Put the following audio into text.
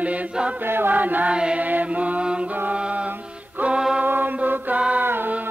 Ulizopewa naye Mungu. Kumbuka.